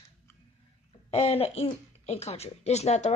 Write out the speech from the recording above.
And an ink cartridge. It's not the